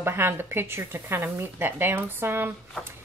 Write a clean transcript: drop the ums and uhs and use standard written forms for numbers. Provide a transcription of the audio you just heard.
Behind the picture to kind of mute that down some.